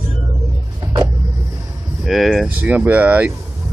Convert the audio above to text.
Yeah, she's gonna be alright.